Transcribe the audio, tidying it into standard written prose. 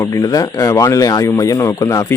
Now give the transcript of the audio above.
அப்படின்றத வானிலை ஆய்வு மையம் நமக்கு வந்து.